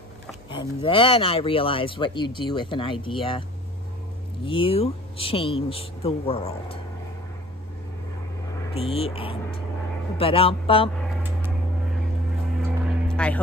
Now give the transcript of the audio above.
And then I realized what you do with an idea. You change the world. The end. Ba-dum-bum. I hope.